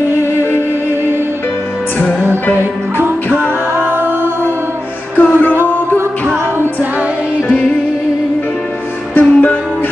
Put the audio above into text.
เธอเป็นของเขา ก็รู้ก็เข้าใจดี แต่มัน